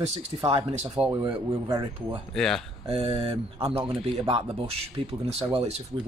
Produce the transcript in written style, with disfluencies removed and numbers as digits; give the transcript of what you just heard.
First 65 minutes, I thought we were very poor. Yeah. I'm not going to beat about the bush. People are going to say, well, it's if we've